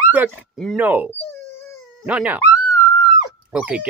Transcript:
Fuck no. Not now. Okay,